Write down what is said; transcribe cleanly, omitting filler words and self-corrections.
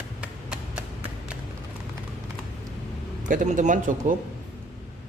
Oke teman-teman, cukup.